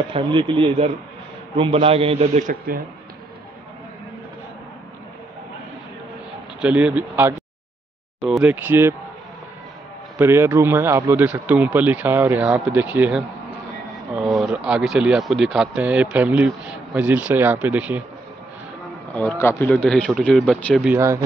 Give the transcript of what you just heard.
Family के लिए इधर रूम बनाए गए हैं, इधर देख सकते हैं। तो चलिए अभी आगे तो देखिए प्रेयर रूम है, आप लोग देख सकते हो ऊपर लिखा है और यहाँ पे देखिए है। और आगे चलिए आपको दिखाते हैं, ये फैमिली मस्जिद से यहाँ पे देखिए। और काफ़ी लोग देखिए छोटे छोटे बच्चे भी आए हैं।